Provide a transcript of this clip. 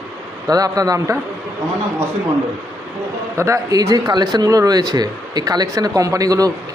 দাদা, আপনার নামটা? আমার নাম অসীম মণ্ডল। দাদা, এই যে কালেকশানগুলো রয়েছে, এই কালেকশানের কোম্পানিগুলো?